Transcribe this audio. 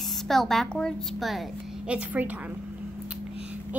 Spell backwards, but it's free time.